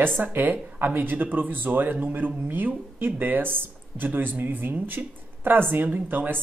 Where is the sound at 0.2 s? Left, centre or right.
Right.